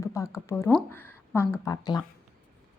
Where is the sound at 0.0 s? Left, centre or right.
Centre.